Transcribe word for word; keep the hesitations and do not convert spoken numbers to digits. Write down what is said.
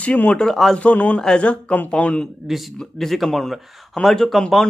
D C motor also known as a compound D C D C compound motor. हमारी जो compound.